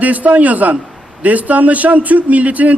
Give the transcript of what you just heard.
Destan yazan, destanlaşan Türk milletinin.